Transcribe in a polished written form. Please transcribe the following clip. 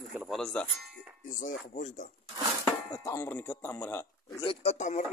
الفلز ده. إزاي خبوش ده؟ تعمرني كتعمرها. تعمر.